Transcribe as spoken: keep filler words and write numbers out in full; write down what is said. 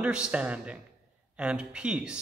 Understanding and peace.